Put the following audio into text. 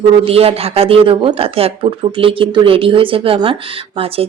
গুঁড়ো দিয়ে আর ঢাকা দিয়ে দেবো। তাতে এক ফুট ফুটলেই কিন্তু রেডি হয়ে যাবে আমার মাছের।